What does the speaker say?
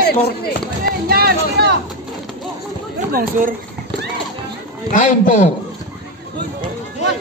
Score. Pero bang sure? 9-4.